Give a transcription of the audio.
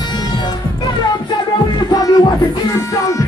Eruption, where we from, you want to keep strong.